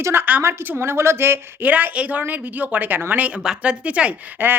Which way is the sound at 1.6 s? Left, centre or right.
Right.